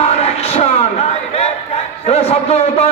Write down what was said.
Action. ছাত্র।